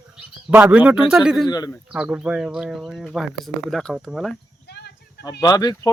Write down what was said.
भाभी नटून चालली ती. छत्तीसगढ़ में. अगं बाय बाय bye, भाभीचं लोक दाखवा तुम्हाला. अब भाभी.